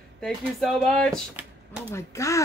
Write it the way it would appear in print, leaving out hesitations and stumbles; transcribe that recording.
Thank you so much. Oh my God.